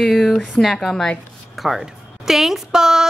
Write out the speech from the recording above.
To snack on my card. Thanks, Bug.